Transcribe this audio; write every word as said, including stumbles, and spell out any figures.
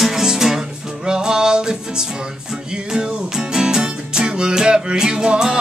It's fun for all if it's fun for you. We do whatever you want.